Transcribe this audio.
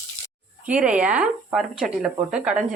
கீரையை பருப்பு சட்டியில் போட்டு கடைஞ்சி.